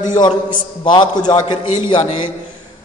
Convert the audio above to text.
दी और इस बात को जाकर एलिया ने।